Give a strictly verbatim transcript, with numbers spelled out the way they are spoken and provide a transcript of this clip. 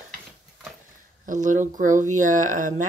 A little Grovia uh,